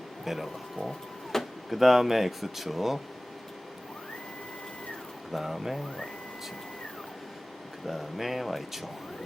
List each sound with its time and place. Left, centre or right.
0.3 s speech: centre
0.9 s printer: centre
1.7 s speech: centre
5.3 s speech: centre
7.9 s speech: centre